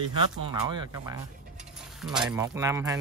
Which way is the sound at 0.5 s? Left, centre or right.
Centre.